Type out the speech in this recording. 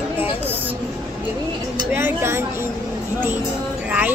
Guys, we are done in eating rice.